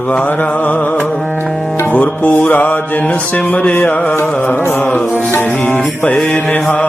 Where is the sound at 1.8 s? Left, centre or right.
Left.